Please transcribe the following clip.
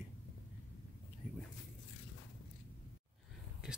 Ahí, güey. Aquí.